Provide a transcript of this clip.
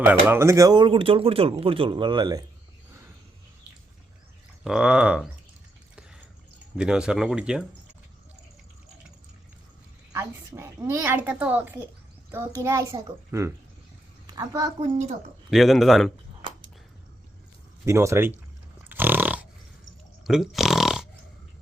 വെള്ളമാണ്. നിങ്ങൾ കുടിച്ചോളും കുടിച്ചോളും കുടിച്ചോളും, വെള്ളമല്ലേ? ആ ദിനോസറിനെ കുടിക്കുക. ഐസ് മാൻ. ഇനി അടുത്ത തോക്കിനെ ഐസാക്കും. അപ്പൊ കുഞ്ഞു തോക്കും. ലിയോ, ഇതെന്താ സാധനം? ദിനോസറടി. എടുക്ക്.